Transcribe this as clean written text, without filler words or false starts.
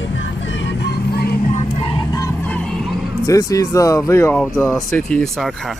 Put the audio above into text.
This is the view of the city Sarkand.